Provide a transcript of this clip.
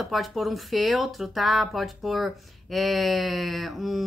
Pode pôr um feltro, tá? Pode pôr um